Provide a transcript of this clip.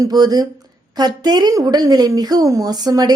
போது கத்தேரின் உடல்நிலை மிகவும் மோசமடை.